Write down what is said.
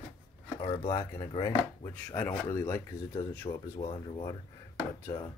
are a black and a gray, which I don't really like because it doesn't show up as well underwater. But